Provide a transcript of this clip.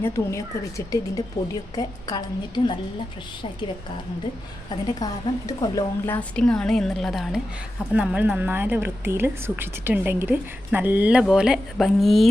തുണിയൊക്കെ വെച്ചിട്ട് ഇതിന്റെ പൊടിയൊക്കെ കളഞ്ഞിട്ട് നല്ല ഫ്രഷാക്കി വെക്കാറുണ്ട്. അതിന്റെ കാരണം ഇത് ലോങ് ലാസ്റ്റിംഗ് ആണ് എന്നുള്ളതാണ്. അപ്പം നമ്മൾ നന്നായ വൃത്തിയിൽ സൂക്ഷിച്ചിട്ടുണ്ടെങ്കിൽ നല്ല പോലെ ഭംഗിയിൽ.